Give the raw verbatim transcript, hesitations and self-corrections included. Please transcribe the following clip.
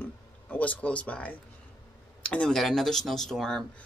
Was close by. And then we got another snowstorm.